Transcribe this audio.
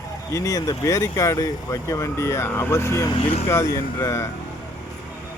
இனி அந்த பேரிகார்டு வைக்க வேண்டிய அவசியம் இருக்காது என்ற.